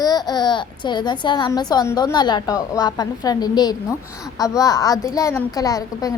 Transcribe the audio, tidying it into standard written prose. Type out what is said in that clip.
ചെറുതെന്ന് വെച്ചാൽ നമ്മൾ സ്വന്തമൊന്നുമല്ല കേട്ടോ, വാപ്പാന്റെ ഫ്രണ്ടിന്റെ ആയിരുന്നു. അപ്പോൾ അതിൽ നമുക്കെല്ലാവർക്കും.